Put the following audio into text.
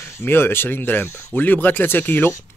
120 درهم. واللي بغى 3 كيلو.